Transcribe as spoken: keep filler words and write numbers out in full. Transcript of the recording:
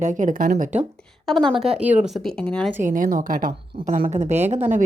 എടുക്കാനും പറ്റും. അപ്പോൾ നമുക്ക് ഈ ഒരു റെസിപ്പി എങ്ങനെയാണ് ചെയ്യുന്നതെന്ന് നോക്കാം കേട്ടോ. അപ്പോൾ നമുക്കിത് വേഗം തന്നെ.